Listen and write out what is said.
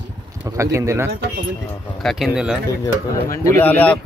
ಕಕ್ಕಿಂದಿಲ್ಲ ಕಕ್ಕಿಂದಿಲ್ಲ.